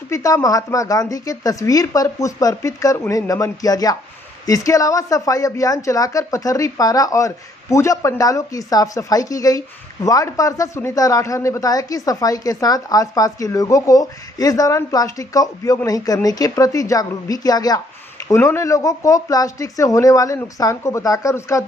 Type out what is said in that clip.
पिता महात्मा गांधी के तस्वीर पर पुष्प अर्पित कर उन्हें नमन किया गया। इसके अलावा सफाई अभियान चलाकर पथर्री पारा और पूजा पंडालों की साफ सफाई की गई। वार्ड पार्षद सुनीता राठौर ने बताया कि सफाई के साथ आसपास के लोगों को इस दौरान प्लास्टिक का उपयोग नहीं करने के प्रति जागरूक भी किया गया। उन्होंने लोगों को प्लास्टिक से होने वाले नुकसान को बताकर उसका